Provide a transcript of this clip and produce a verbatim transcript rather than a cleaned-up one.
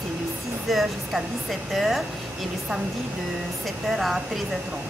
C'est de six heures jusqu'à dix-sept heures et le samedi de sept heures à treize heures trente.